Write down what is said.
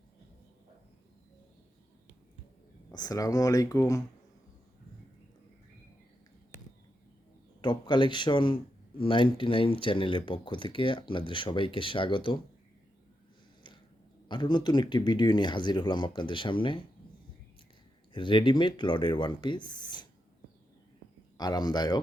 আসসালামু আলাইকুম। Top collection 99 চ্যানেলের পক্ষ থেকে আপনাদের সবাইকে স্বাগত। আরও নতুন একটি ভিডিও নিয়ে হাজির হলাম আপনাদের সামনে। রেডিমেড লডের ওয়ান পিস, আরামদায়ক।